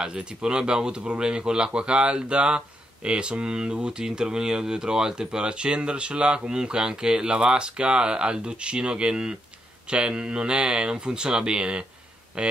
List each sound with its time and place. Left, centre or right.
0.0 s speech: right